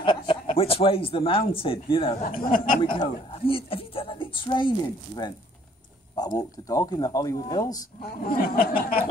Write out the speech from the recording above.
Which way's the mountain, you know? And we go, have you done any training? He went, I walked a dog in the Hollywood Hills.